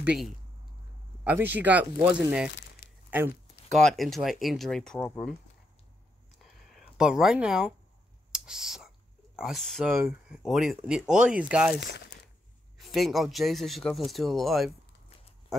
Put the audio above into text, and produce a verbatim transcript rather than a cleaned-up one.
B. I think she got was in there and got into an injury problem. But right now, I so all these, all these guys think, oh, Jason girlfriend's still alive.